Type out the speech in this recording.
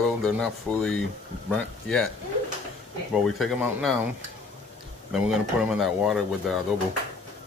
They're not fully burnt yet, but we take them out now. Then we're gonna put them in that water with the adobo.